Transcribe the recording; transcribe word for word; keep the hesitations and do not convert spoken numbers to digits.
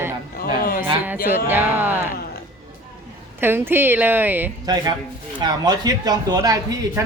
นั้นนะนะ สุดยอด ถึงที่เลย ใช่ครับอ่าหมอชิดจองตั๋วได้ที่ชั้น